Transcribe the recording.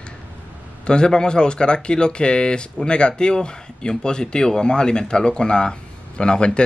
Entonces vamos a buscar aquí lo que es un negativo y un positivo. Vamos a alimentarlo con la fuente.